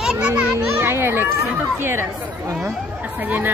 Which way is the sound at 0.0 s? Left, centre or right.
Centre.